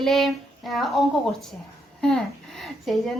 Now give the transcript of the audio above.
ছেলে অঙ্ক করছে, হ্যাঁ, সেই জন্য।